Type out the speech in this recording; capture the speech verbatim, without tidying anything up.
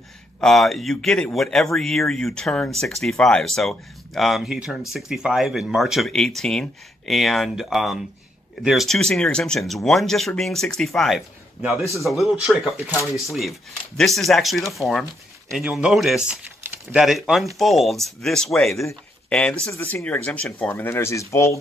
Uh, you get it whatever year you turn sixty-five. So um, he turned sixty-five in March of eighteen, and um, there's two senior exemptions, one just for being sixty-five. Now, this is a little trick up the county sleeve. This is actually the form, and you'll notice that it unfolds this way. And this is the senior exemption form, and then there's these bold